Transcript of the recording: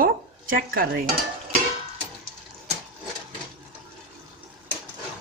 Check कर रहे हैं।